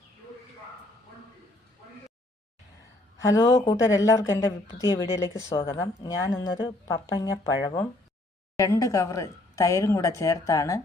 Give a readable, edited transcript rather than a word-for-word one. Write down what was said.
Hello കൂട്ടുകാരെല്ലാവർക്കും എന്റെ പുതിയ വീഡിയോയിലേക്ക് സ്വാഗതം. ഞാനിന്നൊരു പപ്പങ്ങ പഴവും 2 കവറ് തൈരും കൂടെ ചേർത്താണ്.